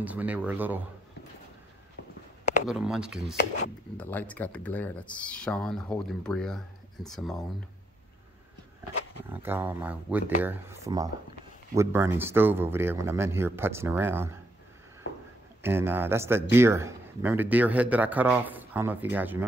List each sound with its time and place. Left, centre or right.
0.0 s speech: centre
2.0 s a sound: left
2.6 s speech: centre
9.3 s a man's voice: centre
15.6 s a man's voice: centre